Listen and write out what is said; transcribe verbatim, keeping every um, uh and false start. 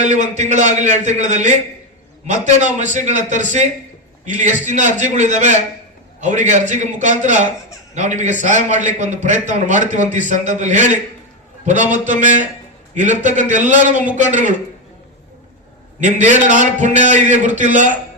ಒಂದ್ ತಿಂಗಳಾಗಲಿ, ಎರಡು ತಿಂಗಳಲ್ಲಿ ಮತ್ತೆ ನಾವು ಮಷೀನ್ಗಳನ್ನ ತರಿಸಿ, ಇಲ್ಲಿ ಎಷ್ಟು ದಿನ ಅರ್ಜಿಗಳಿದಾವೆ, ಅವರಿಗೆ ಅರ್ಜಿಗೆ ಮುಖಾಂತರ ನಾವು ನಿಮಗೆ ಸಹಾಯ ಮಾಡ್ಲಿಕ್ಕೆ ಒಂದು ಪ್ರಯತ್ನವನ್ನು ಮಾಡ್ತೀವಿ ಅಂತ ಈ ಸಂದರ್ಭದಲ್ಲಿ ಹೇಳಿ, ಪುನಃ ಮತ್ತೊಮ್ಮೆ ಇಲ್ಲಿರ್ತಕ್ಕಂಥ ಎಲ್ಲ ನಮ್ಮ ಮುಖಂಡರುಗಳು, ನಿಮ್ದೇನು ನಾನು ಪುಣ್ಯ ಇದೆ ಗೊತ್ತಿಲ್ಲ.